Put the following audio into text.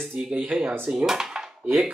दी गई है, यहाँ से यूँ 1।